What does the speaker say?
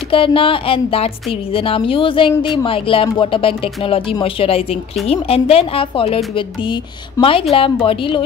Karna, and that's the reason I'm using the MyGlamm Water Bank Technology Moisturizing Cream, and then I followed with the MyGlamm Body